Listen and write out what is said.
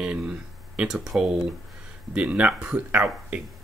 Interpol did not put out a